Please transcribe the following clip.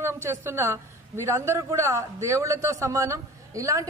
చేస్తున్న వీరందరూ కూడా దేవుళ్లతో సమానం. ఇలాంటి